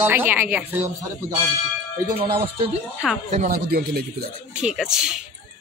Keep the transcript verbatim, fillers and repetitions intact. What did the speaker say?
ଆଜ୍ଞା ଆଜ୍ଞା। ସେଇ ଅନୁସାରେ ପୂଜା ହଉଛି। ଏଇ ଯୋଉ ନନା ବସିଛନ୍ତି, ହଁ। ସେ ନନାଙ୍କୁ ଦିଅନ୍ତୁ ନେଇକି ପୂଜାଟା। ଠିକ ଅଛି।